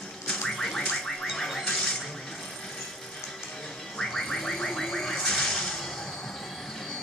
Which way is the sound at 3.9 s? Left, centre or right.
Centre.